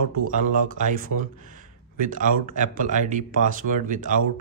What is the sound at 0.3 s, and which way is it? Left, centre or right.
Speech, right.